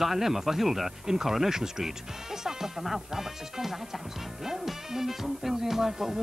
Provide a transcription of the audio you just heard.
Dilemma for Hilda in Coronation Street. This offer from Alf Roberts has come right out of the blue. I mean, some things in life what